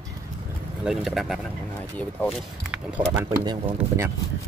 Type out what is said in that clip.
ឥឡូវខ្ញុំចាប់ផ្ដើមដាំណាបងប្អូនហើយជាវីដេអូនេះខ្ញុំថតអត់បានពេញទេបងប្អូនព្រោះប្រញាប់។